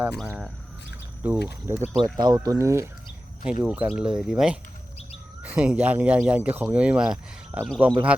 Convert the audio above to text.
มา ดู เดี๋ยวจะเปิดเตาตัวนี้ ให้ดูกันเลยดีไหม ยังยังยังเจ้าของยังไม่มาผู้กองไปพัก